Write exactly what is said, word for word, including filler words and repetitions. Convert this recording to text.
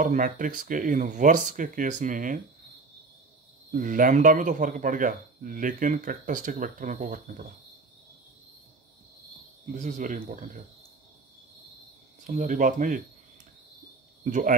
और मैट्रिक्स के इनवर्स के केस में लैम्डा में तो फर्क पड़ गया, लेकिन करेक्टरिस्टिक वेक्टर में कोई फर्क नहीं पड़ा। This is very important है, समझ आ रही बात नहीं? ये जो।